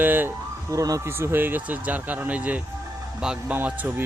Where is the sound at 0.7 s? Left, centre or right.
Right.